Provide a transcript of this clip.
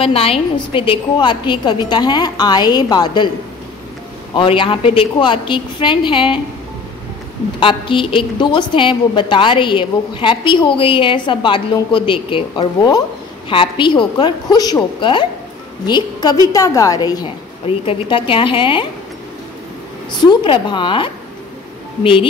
9, उस पर देखो आपकी कविता है आए बादल। और यहाँ पे देखो आपकी एक फ्रेंड है, आपकी एक दोस्त है, वो बता रही है, वो हैप्पी हो गई है सब बादलों को देख के, और वो हैप्पी होकर खुश होकर ये कविता गा रही है। और ये कविता क्या है? सुप्रभात मेरी।